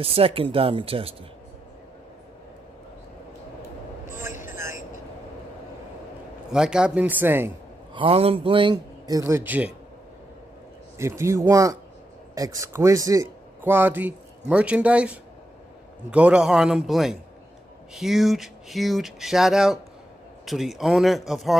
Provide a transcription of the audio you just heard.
The second diamond tester. Moissanite. Like I've been saying, Harlem Bling is legit. If you want exquisite quality merchandise, go to Harlem Bling. Huge, huge shout out to the owner of Harlem.